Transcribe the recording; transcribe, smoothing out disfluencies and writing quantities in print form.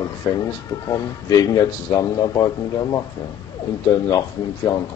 Gefängnis bekommen, wegen der Zusammenarbeit mit der Mafia. Und dann nach 5 Jahren.